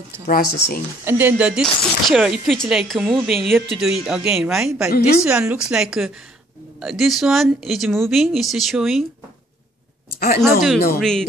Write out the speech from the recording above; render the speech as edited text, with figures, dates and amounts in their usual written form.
Processing. And then this picture, if it's like moving, you have to do it again, right? But this one looks like this one is moving, is showing. How do you No, no. read?